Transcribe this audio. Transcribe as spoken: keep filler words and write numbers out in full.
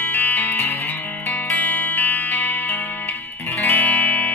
(no speech)